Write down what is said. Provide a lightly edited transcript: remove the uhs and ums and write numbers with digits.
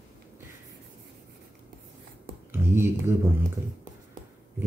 이걸 보니까.